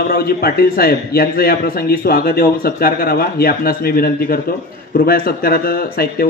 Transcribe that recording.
गुलाबरावजी पाटील साहेब यांचं या प्रसंगी स्वागत एवं सत्कार करावा ही आपणास मी विनंती करतो. कृपया सत्काराचं साहित्य.